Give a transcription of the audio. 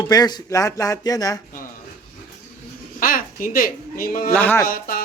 Pairs, lahat-lahat yan ha. Ah, hindi. May mga Lahat. bata.